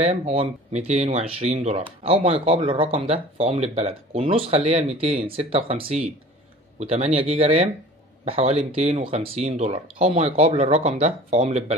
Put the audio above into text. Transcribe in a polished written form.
RAM هو 220 دولار أو ما يقابل الرقم ده في عملة بلدك. والنسخة اللي هي 256 و8 جيجا RAM بحوالي 250 دولار أو ما يقابل الرقم ده في عملة بلدك.